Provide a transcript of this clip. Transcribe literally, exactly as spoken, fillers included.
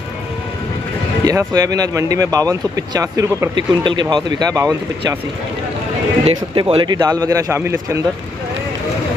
यह सोयाबीन आज मंडी में बावन सौ पिचासी रुपये प्रति क्विंटल के भाव से बिका है, बावन सौ पिचासी। देख सकते हैं क्वालिटी, दाल वगैरह शामिल इसके अंदर।